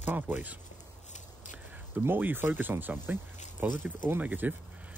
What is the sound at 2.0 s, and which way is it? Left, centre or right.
Speech, right.